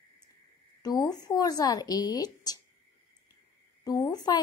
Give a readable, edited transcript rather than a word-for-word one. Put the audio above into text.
2 4s are 8, 2 5.